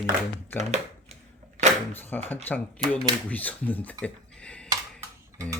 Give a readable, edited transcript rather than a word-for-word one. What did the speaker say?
이러니까 지금 한창 뛰어놀고 있었는데. 예.